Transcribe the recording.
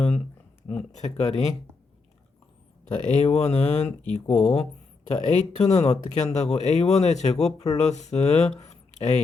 색깔이 자, A1은 2고 자, A2는 어떻게 한다고? A1의 제곱 플러스 A.